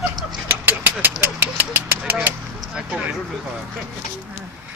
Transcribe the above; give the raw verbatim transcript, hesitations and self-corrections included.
Här kommer rullen, sa jag.